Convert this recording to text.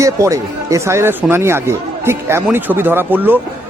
পরে এসআইআর এর শুনানি আগে ঠিক এমনই ছবি ধরা পড়ল।